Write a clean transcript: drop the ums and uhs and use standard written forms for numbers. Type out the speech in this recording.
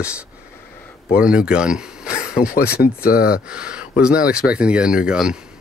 Bought a new gun. Was not expecting to get a new gun.